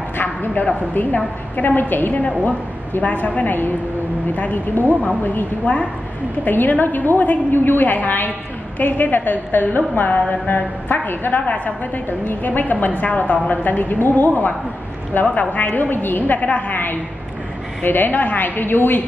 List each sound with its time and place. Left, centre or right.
0.2 s a woman's voice: left
11.4 s a woman's voice: left